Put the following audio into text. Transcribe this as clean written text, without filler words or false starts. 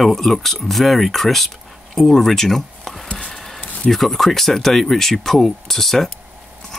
Looks very crisp, all original. You've got the quick set date, which you pull to set.